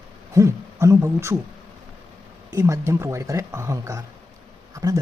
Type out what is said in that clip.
હું અનુભવું છું એ માધ્યમ પ્રોવાઈડ કરે અહંકાર. આપણા.